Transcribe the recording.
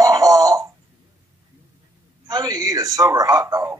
How do you eat a silver hot dog?